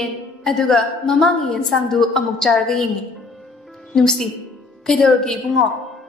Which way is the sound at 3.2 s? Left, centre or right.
Centre.